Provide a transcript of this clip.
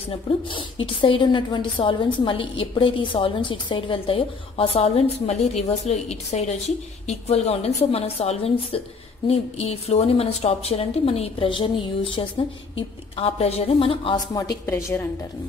చేసినప్పుడు ఇటు సైడ్ ఉన్నటువంటి సాల్వెంట్స్ మళ్ళీ ఎప్పుడైతే ఈ సాల్వెంట్స్ ఇటు సైడ్ వెళ్తాయో ఆ సాల్వెంట్స్ మళ్ళీ రివర్స్లో ఇటు సైడ్ వచ్చి ఈక్వల్గా ఉంటుంది. సో మన సాల్వెంట్స్ని ఈ ఫ్లోని మనం స్టాప్ చేయాలంటే మనం ఈ ప్రెషర్ని యూజ్ చేస్తున్నాం. ఆ ప్రెషర్ని మనం ఆస్మాటిక్ ప్రెషర్ అంటారు.